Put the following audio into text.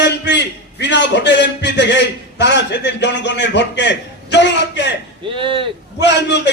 MP, বিনা ভোটের MP দেখেই তারা সেদিন জনগণের ভোটকে, জনগণকে।